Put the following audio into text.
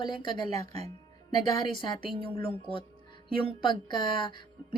Yung kagalakan. Naghahari sa atin yung lungkot, yung pagka